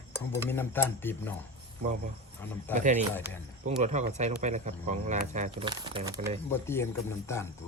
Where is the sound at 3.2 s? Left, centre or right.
Centre.